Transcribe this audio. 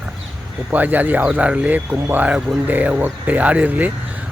ಉಪಾಧ್ಯಾಯ ಯಾವುದಾರಲಿ, ಕುಂಬಾರ, ಗುಂಡೆ, ಒಕ್ಕಲು ಯಾರು ಇರಲಿ.